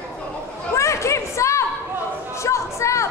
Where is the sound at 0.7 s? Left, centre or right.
Left.